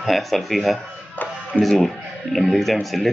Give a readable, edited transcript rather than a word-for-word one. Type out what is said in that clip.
هيحصل فيها نزول. لما تيجي تعمل select.